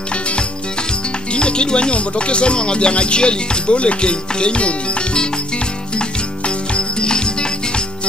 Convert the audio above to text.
Tinde kidwa nyombo to kisenwang'o dhiang' achiel ibole keny, keny orumo.